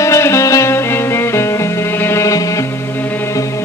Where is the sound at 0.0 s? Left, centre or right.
Left.